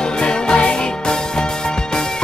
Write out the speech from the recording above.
Way.